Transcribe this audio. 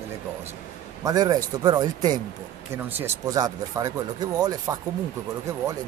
Delle cose. Ma del resto però il tempo che non si è sposato per fare quello che vuole, fa comunque quello che vuole.